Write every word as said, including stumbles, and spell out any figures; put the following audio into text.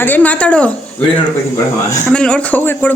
ಅದೇನು ಮಾತಾಡು. ವಿಡಿಯೋ ನೋಡ್ಕೊತೀನಿ ಬಿಡಮ್ಮ. ಆಮೇಲೆ ನೋಡ್ಕೊ ಹೋಗಿ ಕೊಡು.